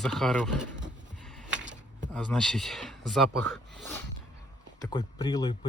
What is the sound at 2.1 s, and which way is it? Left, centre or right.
Speech, centre.